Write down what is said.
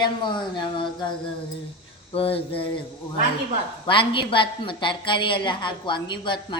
ವಾಂಗಿಬಾತ್, ತರಕಾರಿ ಎಲ್ಲ ಹಾಕಿ ವಾಂಗಿಬಾತ್.